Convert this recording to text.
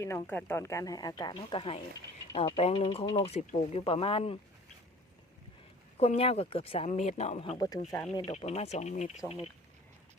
พี่น้องขั้นตอนการให้อากาศเฮาก็ให้ แปลงหนึ่งของนกสิปลูกอยู่ประมาณ ความยาวก็เกือบ3 เมตรเนาะหากบ่ถึง3 เมตรดอกประมาณ2 เมตร2 เมตร